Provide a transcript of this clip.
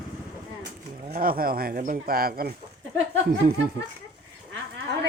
เดี๋ยวค่อยเอาให้ เดี๋ยวเบิ่งปลาก่อน เอา